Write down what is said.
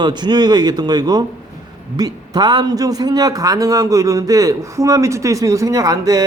준용이가 얘기했던 거 이거. 다음 중 생략 가능한 거 이러는데 who만 밑줄 돼 있으면 이거 생략 안 돼.